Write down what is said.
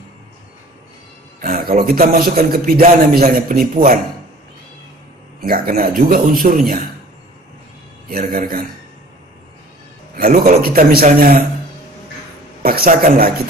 Nah, kalau kita masukkan ke pidana misalnya penipuan, nggak kena juga unsurnya, ya rekan-rekan. Lalu kalau kita misalnya paksakanlah kita.